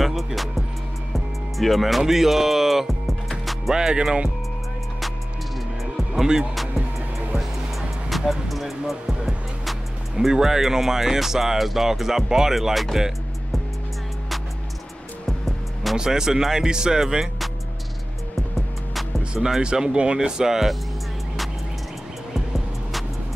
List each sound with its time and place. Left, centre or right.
0.0 s speech: centre
1.1 s music: centre
3.7 s speech: centre
7.3 s music: centre
10.1 s speech: centre
12.9 s music: centre
15.2 s music: centre
16.0 s speech: centre
19.3 s speech: centre
19.6 s speech: right